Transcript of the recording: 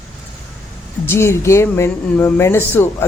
ಜೀರಿಗೆ, ಮೆಣಸು.